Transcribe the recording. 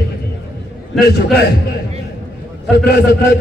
न झुका है। 17-17।